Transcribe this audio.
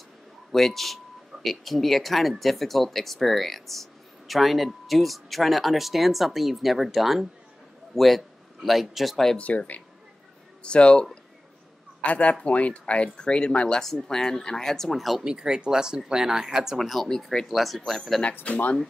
which it can be a kind of difficult experience. Trying to understand something you've never done with, like, just by observing. So at that point, I had created my lesson plan, and I had someone help me create the lesson plan. I had someone help me create the lesson plan for the next month.